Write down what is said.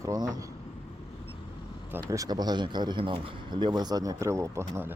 Крона. Так, крышка багажника оригинал. Левое заднее крыло, погнали.